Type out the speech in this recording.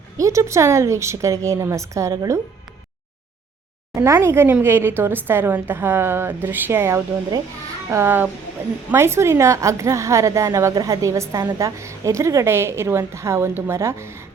YouTube channel ವೀಕ್ಷಕರಿಗೆ ನಮಸ್ಕಾರಗಳು. ನಾನೀಗ ನಿಮಗೆ ಇಲ್ಲಿ ತೋರಿಸ್ತಾ ಇರುವಂತಹ ದೃಶ್ಯ ಯಾವುದು ಅಂದರೆ, ಮೈಸೂರಿನ ಅಗ್ರಹಾರದ ನವಗ್ರಹ ದೇವಸ್ಥಾನದ ಎದುರುಗಡೆ ಇರುವಂತಹ ಒಂದು ಮರ.